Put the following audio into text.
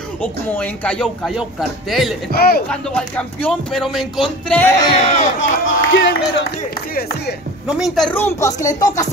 O como en Callao, Callao Cartel. Están buscando al campeón, pero me encontré. Pero sigue, sigue, sigue. No me interrumpas, que le tocas.